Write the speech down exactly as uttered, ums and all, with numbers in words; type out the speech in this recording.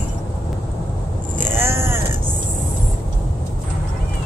Yes.